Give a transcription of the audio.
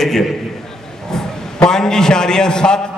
5.7۔